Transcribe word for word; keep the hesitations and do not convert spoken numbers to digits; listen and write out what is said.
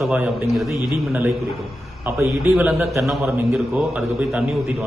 செவ்வாய் அப்படிங்கிறது இடி மின்னலை குறிக்கும். அப்ப இடி விழுந்த தென்னை மரம் எங்க இருக்கோ அதுக்கு போய் தண்ணி ஊத்திட்டு.